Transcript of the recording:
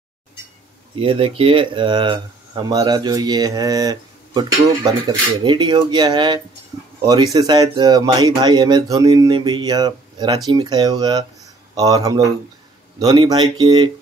ये देखिए हमारा जो ये है फुटकू बन करके रेडी हो गया है। और इसे शायद माही भाई MS Dhoni ने भी यहाँ रांची में खाया होगा। और हम लोग धोनी भाई के।